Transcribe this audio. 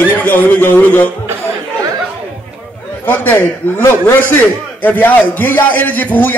Here we go, here we go, here we go. Fuck that. Look, real shit. If y'all give y'all energy for who y'all.